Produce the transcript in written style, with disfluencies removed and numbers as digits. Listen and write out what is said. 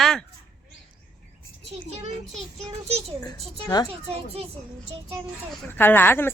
Chichum chichum chichum chichum. Hả? Chichum chichum chichum chichum. Khá lá.